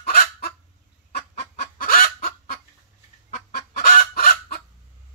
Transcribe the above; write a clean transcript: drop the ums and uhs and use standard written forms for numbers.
(no speech)